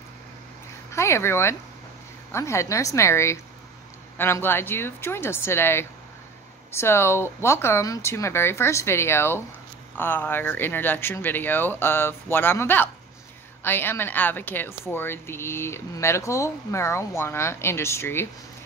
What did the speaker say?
Hi everyone, I'm Head Nurse Mary, and I'm glad you've joined us today. So, welcome to my very first video, our introduction video of what I'm about. I am an advocate for the medical marijuana industry.